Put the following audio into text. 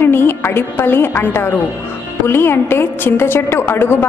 అడిప్పలి అంటారు. పులి అంటే చింత చెట్టు అడుగు.